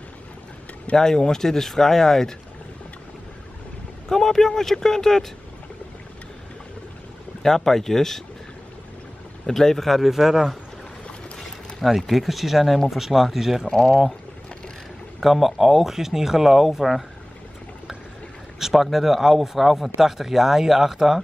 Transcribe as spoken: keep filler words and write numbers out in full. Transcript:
Ja jongens, dit is vrijheid. Kom op jongens, je kunt het. Ja, padjes. Het leven gaat weer verder. Nou, die kikkers die zijn helemaal verslag. Die zeggen, oh, ik kan mijn oogjes niet geloven. Ik sprak net een oude vrouw van tachtig jaar hierachter.